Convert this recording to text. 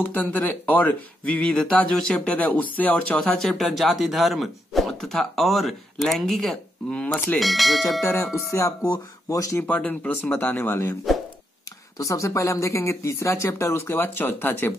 लोकतंत्र और विविधता जो चैप्टर है उससे, और चौथा चैप्टर जाति धर्म तथा और लैंगिक मसले जो चैप्टर है उससे आपको मोस्ट इंपॉर्टेंट प्रश्न बताने वाले हैं। तो सबसे पहले हम देखेंगे तीसरा चैप्टर, उसके बाद चौथा चैप्टर।